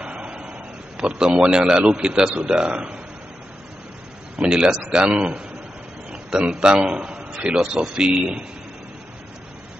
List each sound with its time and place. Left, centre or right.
0.0 s a man's voice: right
4.4 s a man's voice: centre
6.5 s a man's voice: centre
7.6 s a man's voice: centre